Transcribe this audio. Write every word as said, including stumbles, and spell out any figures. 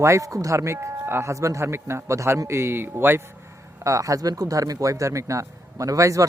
Wife খুব ধার্মিক, husband ধার্মিক না, বা ধার্মিক এই ওয়াইফ, হাজব্যান্ড খুব ধার্মিক, ওয়াইফ ধার্মিক না, মানে ভাইস।